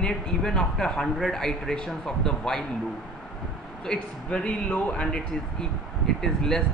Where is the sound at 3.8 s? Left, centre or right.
Centre.